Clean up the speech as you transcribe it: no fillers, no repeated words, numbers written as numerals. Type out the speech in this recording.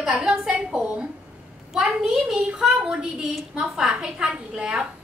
กับเรื่องเส้นผม วันนี้มีข้อมูลดีๆ มาฝากให้ท่านอีกแล้ว